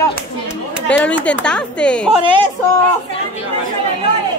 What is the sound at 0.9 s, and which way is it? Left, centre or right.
Speech, centre.